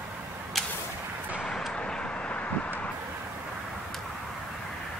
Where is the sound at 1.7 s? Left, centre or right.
Centre.